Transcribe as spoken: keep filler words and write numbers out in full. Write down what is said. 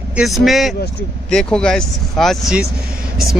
इसमें देखो गाइस खास चीज इसमें।